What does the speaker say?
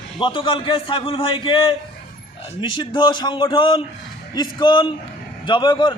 গতকালকে সাইফুল ভাইকে নিষিদ্ধ সংগঠন ইসকন জবাই।